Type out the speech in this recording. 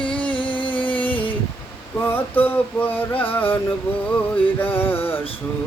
কত পরাণ বৈরা।